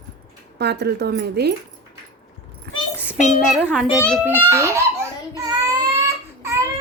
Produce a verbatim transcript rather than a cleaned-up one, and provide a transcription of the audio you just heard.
పాత్రలు తోమేది. Spinner hundred rupees.